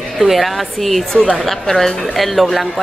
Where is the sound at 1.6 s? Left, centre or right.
Centre.